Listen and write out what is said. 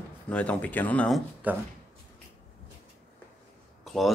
Não é tão pequeno não, tá? Closet.